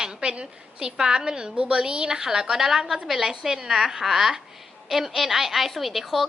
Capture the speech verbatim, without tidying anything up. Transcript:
งเป็นสีฟ้าเป็นบลูเบอร์รี่นะคะ แล้วก็ด้านล่างก็จะเป็นลายเส้นนะคะ M N I I Sweet Deco.